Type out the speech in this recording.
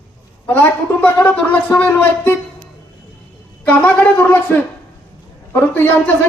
मला कुटुंबाकडे दुर्लक्ष होईल, वैयक्तिक कामाकडे दुर्लक्ष होईल, परंतु यांच्यासाठी.